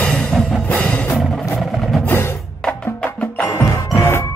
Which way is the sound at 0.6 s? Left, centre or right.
Centre.